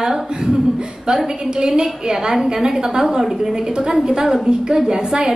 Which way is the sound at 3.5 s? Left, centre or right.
Right.